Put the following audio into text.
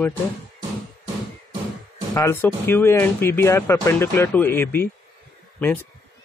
Also QA and PB are perpendicular to AB, means.